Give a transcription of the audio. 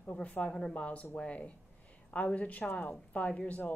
over 500 miles away. I was a child, 5 years old.